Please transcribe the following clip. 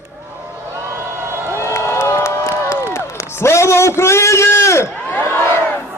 Слава Україні!